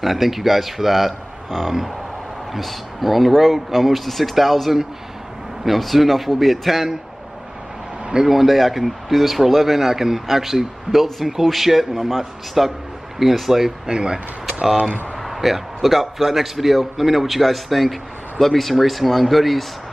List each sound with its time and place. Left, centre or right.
0.0 s a man's voice: centre
2.6 s a man's voice: centre
8.3 s a man's voice: centre
13.8 s speech: right
15.2 s a man's voice: centre